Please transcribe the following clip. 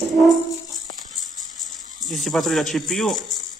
Dissipatore da CPU.